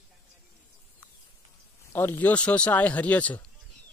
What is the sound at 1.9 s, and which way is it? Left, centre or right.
Speech, left.